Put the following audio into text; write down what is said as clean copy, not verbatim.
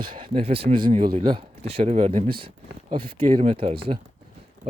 Nefesimizin yoluyla dışarı verdiğimiz hafif geğirme tarzı.